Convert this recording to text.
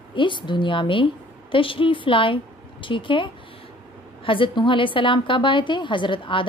इस दुनिया में तशरीफ़ लाए। ठीक है, हज़रत नूह अलैहिस्सलाम कब आए थे? हज़रत आदम।